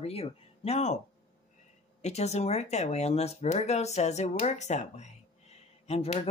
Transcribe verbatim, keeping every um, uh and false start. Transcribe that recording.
You. No, it doesn't work that way unless Virgo says it works that way. And Virgo